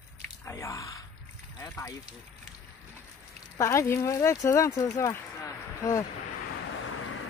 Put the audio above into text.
哎呀，还要打一壶。打一瓶在车上吃是吧？嗯。